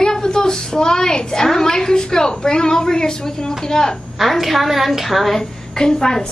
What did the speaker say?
Hurry up with those slides and the microscope. Bring them over here so we can look it up. I'm coming, I'm coming. Couldn't find the